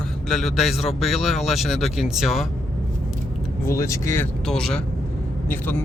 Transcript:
Для людей зробили, але ще не до кінця. Вулички теж. Ніхто.